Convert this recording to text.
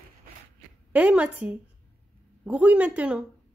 Eh Mati, grouille maintenant.